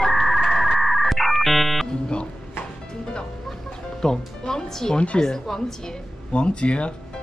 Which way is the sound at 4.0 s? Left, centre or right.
Centre.